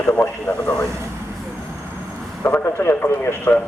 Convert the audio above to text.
Świadomości Narodowej. Na zakończenie powiem jeszcze.